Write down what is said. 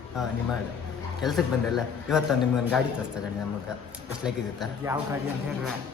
ಹಾಂ, ನಿಮ್ಮ ಕೆಲ್ಸಕ್ಕೆ ಬಂದಲ್ಲ ಇವತ್ತು ನಿಮ್ಗೊಂದು ಗಾಡಿ ತೋರಿಸ್ತಾ ನಮಗೆ ಎಷ್ಟು ಲೈಕ್ ಇರುತ್ತಾ? ಯಾವ ಗಾಡಿ ಅಂತ ಹೇಳ್ರೆ?